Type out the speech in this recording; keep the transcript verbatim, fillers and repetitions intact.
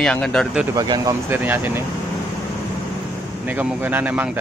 Yang kendor itu di bagian komstirnya sini. Ini kemungkinan emang.